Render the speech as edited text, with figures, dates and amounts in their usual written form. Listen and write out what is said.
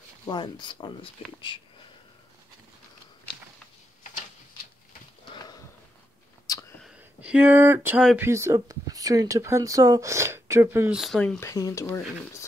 lines on this page. Here, tie a piece of string to pencil, drip and sling paint or ink.